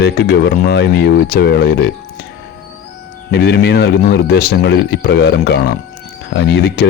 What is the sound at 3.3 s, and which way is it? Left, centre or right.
Speech, left.